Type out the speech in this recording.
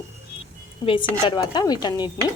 వేసిన తర్వాత వీటన్నిటిని.